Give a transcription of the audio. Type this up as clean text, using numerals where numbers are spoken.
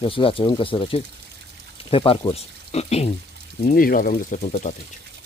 Mă scuzați, încă sunt răcit, pe parcurs. Nici nu aveam unde să le pun pe toate aici.